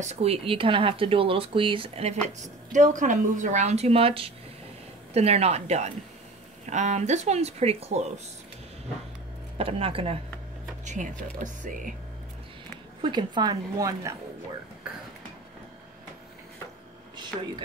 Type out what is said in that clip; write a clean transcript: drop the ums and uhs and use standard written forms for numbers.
Squeeze, you kind of have to do a little squeeze, and if it still kind of moves around too much, then they're not done. This one's pretty close, but I'm not gonna chance it. Let's see if we can find one that will work. Show you guys.